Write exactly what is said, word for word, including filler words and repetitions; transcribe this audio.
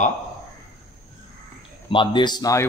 මධ්‍ය ස්නායු.